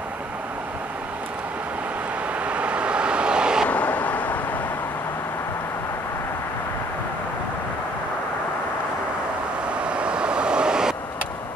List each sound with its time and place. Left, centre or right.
2.4 s vehicle: right
3.6 s vehicle: left
9.7 s vehicle: right